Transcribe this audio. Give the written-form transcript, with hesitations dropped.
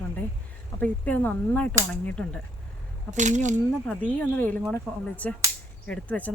അപ്പോൾ ഇപ്പം ഇത് നന്നായിട്ട് ഉണങ്ങിയിട്ടുണ്ട്. അപ്പോൾ ഇനി ഒന്ന് പതിയെ ഒന്ന് വെയിലും കൂടെ കൊള്ളിച്ച് എടുത്ത് വെച്ചാൽ.